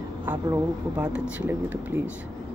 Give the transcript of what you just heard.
आप लोगों को बात अच्छी लगी तो प्लीज़।